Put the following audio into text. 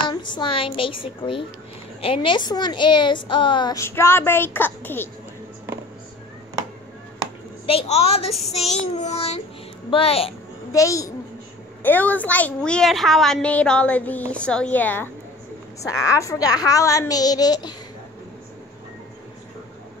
Slime basically. And this one is strawberry cupcake. They all the same one, but it was like weird how I made all of these. So yeah. So I forgot how I made it.